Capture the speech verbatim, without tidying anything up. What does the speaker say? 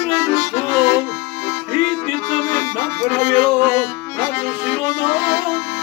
Dušom, Sitnica me napravilo, razrušilo dom.